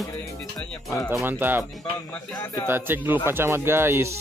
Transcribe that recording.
Mantap, mantap. Kita cek dulu Pak Camat, guys.